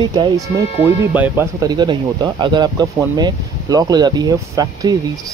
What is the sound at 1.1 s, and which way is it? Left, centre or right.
Speech, centre.